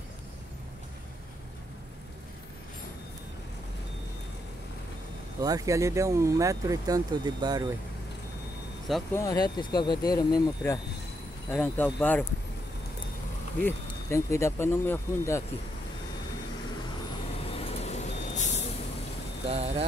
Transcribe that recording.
Eu acho que ali deu um metro e tanto de barro aí. Só com a retroescavadeira mesmo pra arrancar o barro. Ih, tem que cuidar pra não me afundar aqui. Caraca.